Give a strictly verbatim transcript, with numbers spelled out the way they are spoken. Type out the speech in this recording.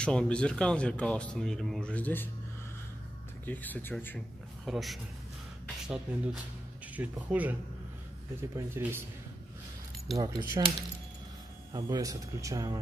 Шел он без зеркал, зеркала установили мы уже здесь. Такие, кстати, очень хорошие. Штатные идут чуть-чуть похуже, эти поинтереснее. Два ключа, А Б С отключаемый.